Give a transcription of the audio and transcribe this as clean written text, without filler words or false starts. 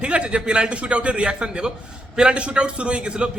ঠিক আছে, যে পেনাল্টি শুট আউটের রিয়াকশন দেবো। Penalty shoot out শুরু হয়ে গেছিল।